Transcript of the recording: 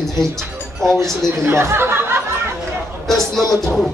In hate, always live in love. That's number two.